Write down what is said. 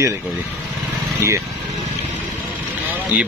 ये देखो जी, ये।